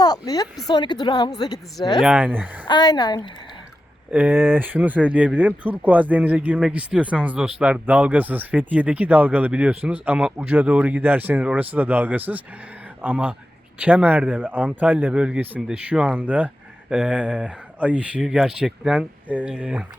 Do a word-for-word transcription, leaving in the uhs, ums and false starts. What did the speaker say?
Atlayıp bir sonraki durağımıza gideceğiz. Yani Aynen. Ee, şunu söyleyebilirim. Turkuaz denize girmek istiyorsanız dostlar, dalgasız. Fethiye'deki dalgalı biliyorsunuz ama uca doğru giderseniz orası da dalgasız. Ama Kemer'de ve Antalya bölgesinde şu anda e, ay ışığı gerçekten e,